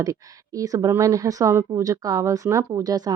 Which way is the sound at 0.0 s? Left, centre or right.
Right.